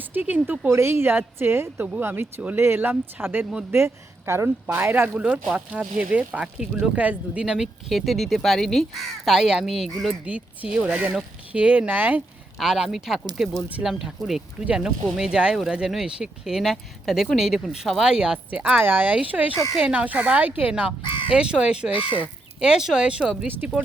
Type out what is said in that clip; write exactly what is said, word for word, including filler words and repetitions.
বৃষ্টি কিন্তু পড়েই যাচ্ছে, তবু আমি চলে এলাম ছাদের মধ্যে, কারণ পায়রাগুলোর কথা ভেবে। পাখিগুলোকে আজ দুদিন আমি খেতে দিতে পারিনি, তাই আমি এগুলো দিচ্ছি, ওরা যেন খেয়ে নেয়। আর আমি ঠাকুরকে বলছিলাম, ঠাকুর একটু যেন কমে যায়, ওরা যেন এসে খেয়ে নেয়। তা দেখুন, এই দেখুন সবাই আসছে। আয় আয় আয়, এসো এসো, খেয়ে নাও, সবাই খেয়ে নাও, এসো এসো এসো এসো এসো। বৃষ্টি পড়।